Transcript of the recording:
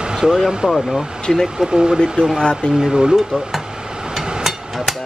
So ayan po, no? Chinek ko po ulit yung ating niluluto. At